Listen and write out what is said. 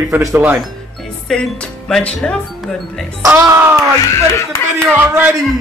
You finished the line. I said, much love, God bless. Oh, you finished the video already!